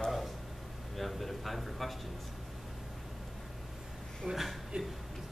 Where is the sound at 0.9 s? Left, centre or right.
Centre.